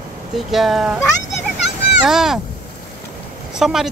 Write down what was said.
Tiga. Somebody.